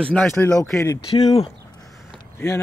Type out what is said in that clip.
It's nicely located too.